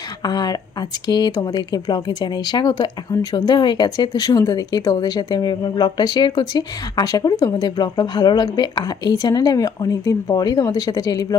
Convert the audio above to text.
আর আজকে তোমাদেরকে ব্লগে জানাই স্বাগত। এখন সন্ধ্যা হয়ে গেছে, তো সন্ধ্যা থেকেই তোমাদের সাথে আমি আমার ব্লগটা শেয়ার করছি। আশা করি তোমাদের ব্লগটা ভালো লাগবে। আর এই চ্যানেলে আমি অনেকদিন পরই তোমাদের সাথে ডেলি ব্লগ।